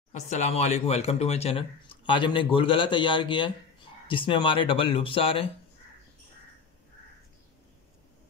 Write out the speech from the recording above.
अस्सलाम वालेकुम, welcome to my channel. आज हमने गोल गला तैयार किया है जिसमें हमारे डबल लूप्स आ रहे हैं।